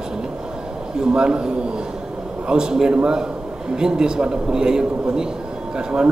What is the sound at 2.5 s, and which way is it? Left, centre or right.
A man's voice, centre.